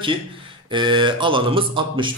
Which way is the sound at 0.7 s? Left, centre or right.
Centre.